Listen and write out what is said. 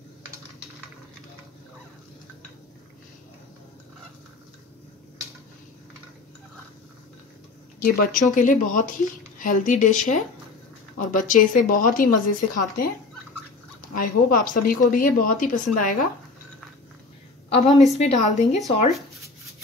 ये बच्चों के लिए बहुत ही हेल्दी डिश है और बच्चे इसे बहुत ही मज़े से खाते हैं। I hope आप सभी को भी ये बहुत ही पसंद आएगा। अब हम इसमें डाल देंगे सॉल्ट।